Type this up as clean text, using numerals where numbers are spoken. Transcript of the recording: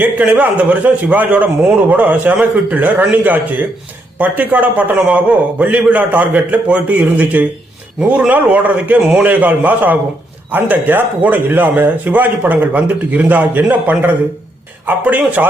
ஏற்கனவே அந்த வருஷம் சிவாஜியோட 3 படம் செம ஹிட்டில் ரன்னிங் ஆச்சு. பட்டிக்காட பட்டணமாவோ வெள்ளி விழா டார்கெட்ல போயிட்டு இருந்துச்சு. 100 நாள் ஓடுறதுக்கே 3.25 மாசம் ஆகும். அந்த கேப் கூட இல்லாம சிவாஜி படங்கள் வந்துட்டு இருந்தா என்ன பண்றது? அப்படியும்.